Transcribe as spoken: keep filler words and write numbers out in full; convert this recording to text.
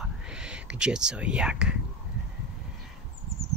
Gdzie, co i jak.